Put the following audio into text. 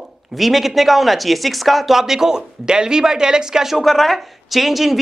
V में कितने का होना चाहिए, 6 का। तो आप देखो del V by del x क्या शो कर रहा है, चेंज इन।